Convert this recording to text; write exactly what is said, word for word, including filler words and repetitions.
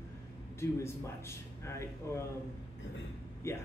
do as much. All right. Um, yeah.